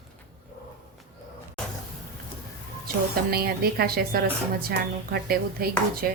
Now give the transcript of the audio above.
જો તમને અહીંયા દેખાશે, સરસ મજાનું ઘટ એવું થઈ ગયું છે.